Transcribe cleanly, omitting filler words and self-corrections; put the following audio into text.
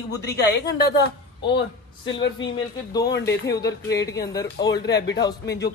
कबूतरी का एक अंडा था और सिल्वर फीमेल के 2 अंडे थे उधर क्रेट के अंदर old rabbit house में जो।